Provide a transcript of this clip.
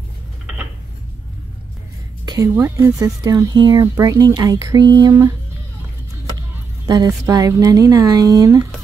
Okay, what is this down here? Brightening eye cream. That is $5.99.